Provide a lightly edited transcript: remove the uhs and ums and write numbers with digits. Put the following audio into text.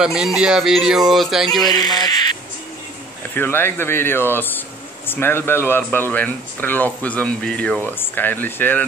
From India videos. Thank you very much. If you like the videos, Smellbell Verbal Ventriloquism videos, kindly share.